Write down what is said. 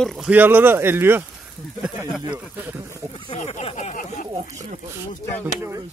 Hıyarları elliyor. Elliyor. Okşuyor.